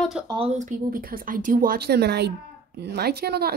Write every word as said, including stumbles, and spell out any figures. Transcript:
Out to all those people because I do watch them, and I my channel got